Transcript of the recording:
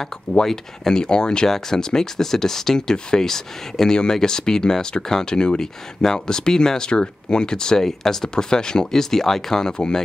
White, and the orange accents makes this a distinctive face in the Omega Speedmaster continuity. Now, the Speedmaster, one could say, as the professional, is the icon of Omega.